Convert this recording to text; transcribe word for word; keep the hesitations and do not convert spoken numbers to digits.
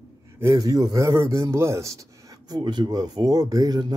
If you have ever been blessed for four beta.